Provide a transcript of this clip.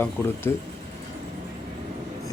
கொடுத்து.